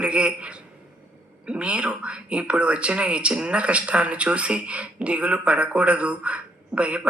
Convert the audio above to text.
మీరు ఇప్పుడు వచ్చిన ఈ చిన్న కష్టాన్ని చూసి దిగులు పడకూడదు, భయప.